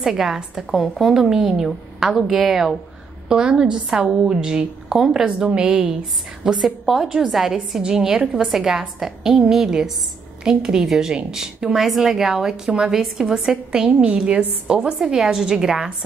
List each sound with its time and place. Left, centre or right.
0.0 s speech: centre
0.7 s speech: centre
1.0 s speech: centre
3.3 s a woman's voice: centre
5.2 s a woman's voice: right; by 7.5 s centre
7.8 s speech: centre
8.2 s a woman's voice: right
8.5 s speech: centre
14.0 s a woman's voice: right
14.7 s speech: centre